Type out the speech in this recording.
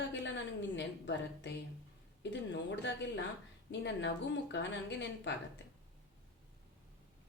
ನೋಡಿದಾಗೆಲ್ಲ ನನಗೆ ನಿನ್ನ ನೆನಪು ಬರುತ್ತೆ. ಇದನ್ನು ನೋಡಿದಾಗೆಲ್ಲ ನಿನ್ನ ನಗು ಮುಖ ನನಗೆ ನೆನಪಾಗತ್ತೆ.